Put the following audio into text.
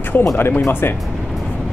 今日も誰もいません。